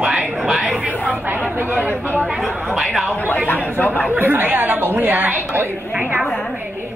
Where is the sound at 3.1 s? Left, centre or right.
Left.